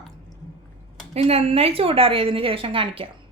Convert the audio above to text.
ഇത് നന്നായി ചൂടാറിയതിന് ശേഷം കാണിക്കാം.